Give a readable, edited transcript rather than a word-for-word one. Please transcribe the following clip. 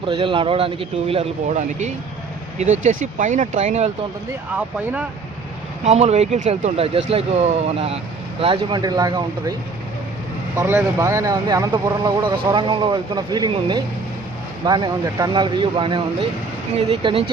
ప్రజలు నడవడానికి, టూ వీలర్లు పోవడానికి. ఇది వచ్చేసి పైన ట్రైన్ వెళ్తూ ఉంటుంది, ఆ పైన మామూలు వెహికల్స్ వెళ్తుంటాయి. జస్ట్ లైక్ మన రాజమండ్రి లాగా ఉంటుంది. పర్లేదు, బాగానే ఉంది. అనంతపురంలో కూడా ఒక సొరంగంలో వెళ్తున్న ఫీలింగ్ ఉంది, బాగానే ఉంది. టన్నల్ వ్యూ బాగానే ఉంది. ఇది ఇక్కడ నుంచి.